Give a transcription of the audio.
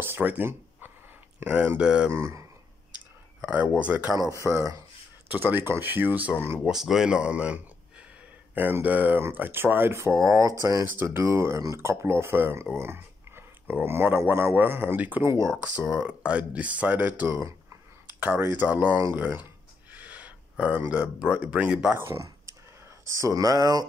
Frustrating, and I was kind of totally confused on what's going on, and I tried for all things to do and a couple of more than 1 hour, and it couldn't work. So I decided to carry it along and bring it back home. So now